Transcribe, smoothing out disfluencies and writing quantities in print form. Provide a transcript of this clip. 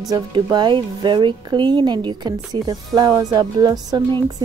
Of Dubai, very clean, and you can see the flowers are blossoming.